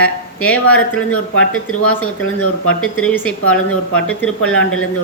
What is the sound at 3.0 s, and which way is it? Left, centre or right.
Speech, centre.